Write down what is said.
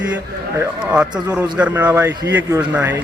आजचा जो रोजगार मेळावा आहे ही एक योजना आहे.